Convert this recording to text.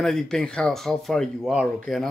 Gonna depend how far you are, okay? And